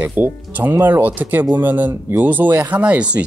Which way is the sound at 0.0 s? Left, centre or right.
Right.